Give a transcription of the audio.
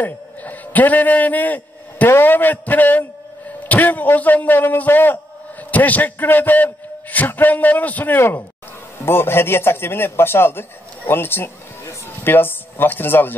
Geleneğini devam ettiren tüm ozanlarımıza teşekkür eder, şükranlarımı sunuyorum. Bu hediye takdimini başa aldık. Onun için biraz vaktinizi alacağım.